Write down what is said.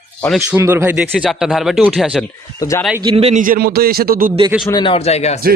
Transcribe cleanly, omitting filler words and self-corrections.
অনেক সুন্দর ভাই, দেখছি চারটা ধারবাটি উঠে আসেন। তো যারাই কিনবে নিজের মতো এসে তো দুধ দেখে শুনে নেওয়ার জায়গা আছে।